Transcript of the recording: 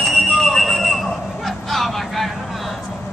Oh my God.